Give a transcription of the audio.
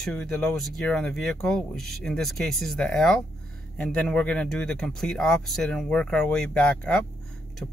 To the lowest gear on the vehicle, which in this case is the L, and then we're going to do the complete opposite and work our way back up to